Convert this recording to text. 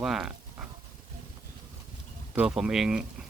ว่า ตัวผมเอง